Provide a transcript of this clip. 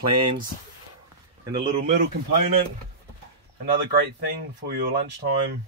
Clams and a little middle component. Another great thing for your lunchtime.